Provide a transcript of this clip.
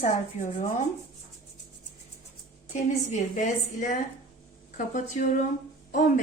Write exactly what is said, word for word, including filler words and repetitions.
Serpiyorum. Temiz bir bez ile kapatıyorum. on beş.